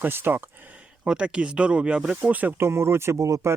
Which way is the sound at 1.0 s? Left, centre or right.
Centre.